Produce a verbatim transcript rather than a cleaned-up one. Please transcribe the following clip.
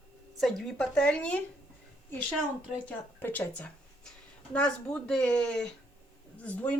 Це дві пательні. І ще он третя печеться. У нас буде з двойною.